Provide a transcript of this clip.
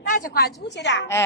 那就快煮起的。哎。